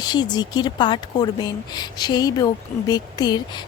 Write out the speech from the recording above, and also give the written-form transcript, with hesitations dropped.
জিকির পাঠ করবেন, সেই ব্যক্তির।